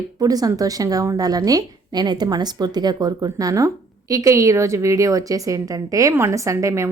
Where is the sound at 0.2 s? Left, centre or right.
Right.